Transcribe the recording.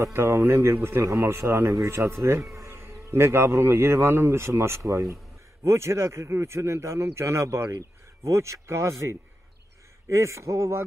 Տղա ունեմ, երկուսն էլ համալսարան են վերջացրել։ Մեկը ապրում է Երևանում, մյուսը Մոսկվայում։ Ոչ հետաքրքրություն են տանում ճանապարհին, ոչ գազին։ Էս խողովակ։